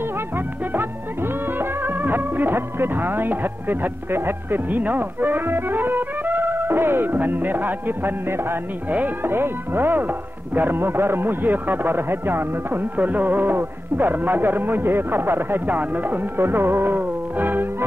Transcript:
है धक धक धीनो। धक धक धाई धक धक धक धीनो। ए फन्ने खा की फन्ने खानी ए ए ओ। गर्म गर्म ये खबर है जान सुन तो लो, गर्मा गर्म ये खबर है जान सुन तो लो।